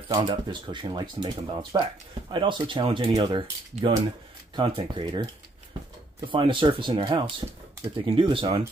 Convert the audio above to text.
Found out this cushion likes to make them bounce back. I'd also challenge any other gun content creator to find a surface in their house that they can do this on.